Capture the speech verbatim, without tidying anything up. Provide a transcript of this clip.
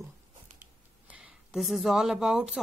This is all about.